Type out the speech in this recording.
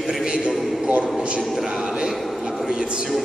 Prevedono un corpo centrale, la proiezione.